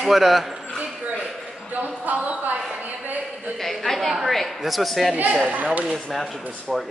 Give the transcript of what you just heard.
What You did great. Don't qualify any of it. You did really Okay, I did well. great. That's what Sandy said. Nobody has mastered this sport yet.